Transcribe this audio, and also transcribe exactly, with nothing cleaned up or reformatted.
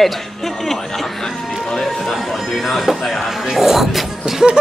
I haven't actually got it, but that's what I do now. I just say I have things.